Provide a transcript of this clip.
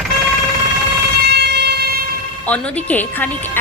অন্যদিকে খানিক